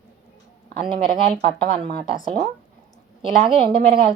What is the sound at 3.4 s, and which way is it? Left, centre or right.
Speech, centre.